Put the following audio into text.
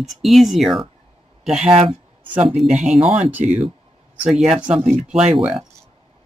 It's easier to have something to hang on to, so you have something to play with.